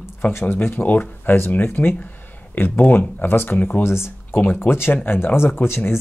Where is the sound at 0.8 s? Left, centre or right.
Left.